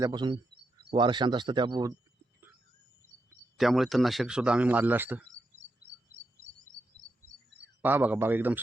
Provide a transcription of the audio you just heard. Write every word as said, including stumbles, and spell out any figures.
त्यापासून वारं शांत असतं, त्या त्यामुळे तणनाशकसुद्धा आम्ही मारलं असतं. पहा बघा, बाग एकदम.